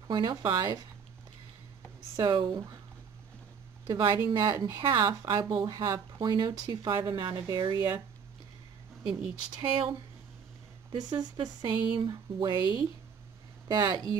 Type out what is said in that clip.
0.05. So dividing that in half, I will have 0.025 amount of area in each tail. This is the same way that you